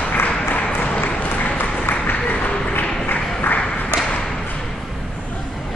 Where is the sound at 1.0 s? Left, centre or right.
Left.